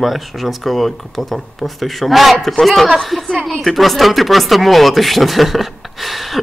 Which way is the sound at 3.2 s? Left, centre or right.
Centre.